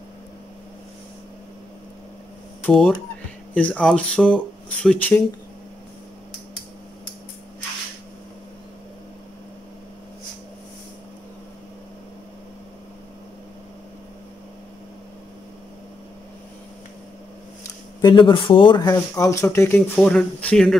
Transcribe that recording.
4 is also switching. Pin number 4 has also taken 300.